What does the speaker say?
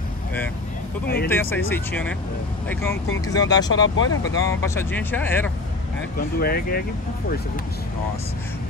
É. Todo mundo tem essa receitinha, né? Aí quando quiser andar, chora boy, né? Pra dar uma baixadinha já era. Né? Quando ergue, ergue com força, viu? Nossa.